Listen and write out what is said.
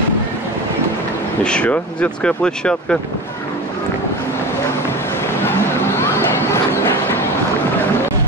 Еще детская площадка.